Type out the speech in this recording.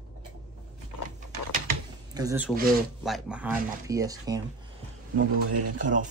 Because this will go like behind my PS cam. I'm gonna go ahead and cut off